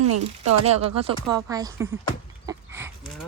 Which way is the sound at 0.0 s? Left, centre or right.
Right.